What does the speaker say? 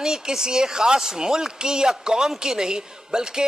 किसी एक खास मुल्क की या कौम की नहीं, बल्कि।